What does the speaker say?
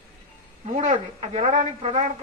మూడోది, అది వెళ్ళడానికి ప్రధాన.